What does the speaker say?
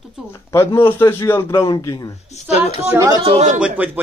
پَتہٕ ما اوس تۄہہِ سُہ یَلہٕ ترٛاوُن کِہیٖنۍ؟ سُہ ژوٚل پٔتۍ پٔتۍ۔